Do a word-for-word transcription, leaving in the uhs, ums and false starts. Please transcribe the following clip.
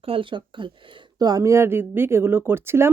সকাল সকাল। তো আমি আর ঋত্বিক এগুলো করছিলাম।